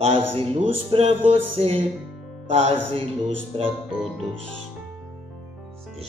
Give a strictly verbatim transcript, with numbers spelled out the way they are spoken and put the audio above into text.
Paz e luz para você, paz e luz para todos.